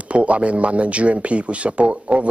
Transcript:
I mean, my Nigerian people, support.